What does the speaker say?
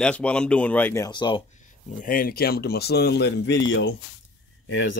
That's what I'm doing right now. So I'm gonna hand the camera to my son, let him video as